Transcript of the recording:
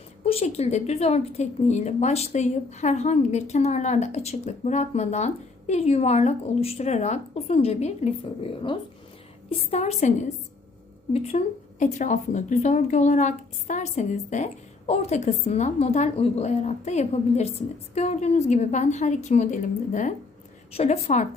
Bu şekilde düz örgü tekniğiyle başlayıp herhangi bir kenarlarda açıklık bırakmadan bir yuvarlak oluşturarak uzunca bir lif örüyoruz. İsterseniz bütün etrafını düz örgü olarak, isterseniz de orta kısmına model uygulayarak da yapabilirsiniz. Gördüğünüz gibi ben her iki modelimde de şöyle farklı.